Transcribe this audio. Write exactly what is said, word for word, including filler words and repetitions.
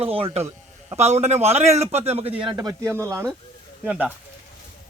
ഹോളിട്ടത്. അപ്പോൾ അതുകൊണ്ട് തന്നെ വളരെ എളുപ്പത്തിൽ നമുക്ക് ചെയ്യാനായിട്ട് പറ്റിയെന്നുള്ളതാണ്. ഇത് കണ്ടാ.